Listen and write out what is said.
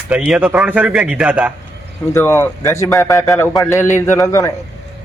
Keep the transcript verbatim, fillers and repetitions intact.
તો અહીંયા તો ત્રણસો રૂપિયા કીધા હતા. હું તો દર્શીભાઈ પાસે પેલા ઉપાડ લઈ લીધો હતો ને.